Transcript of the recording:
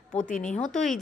প্রতিনিয়তই।